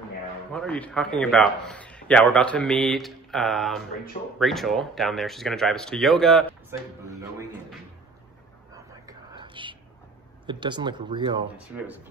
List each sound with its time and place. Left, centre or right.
0.5 s a man's voice: centre
7.2 s music: centre
8.7 s whispering: centre
10.4 s speech: centre
11.5 s a man's voice: centre